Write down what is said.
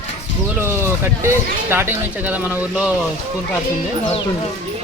School కట్టి starting నుంచే కదా మన ఊర్లో స్కూల్ కడుతుంది.